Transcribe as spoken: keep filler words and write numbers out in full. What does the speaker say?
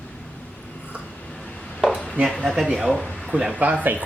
เนี่ยแล้วก็เดี๋ยวคุณแหลมก็ใส่